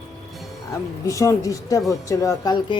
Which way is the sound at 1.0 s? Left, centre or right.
Centre.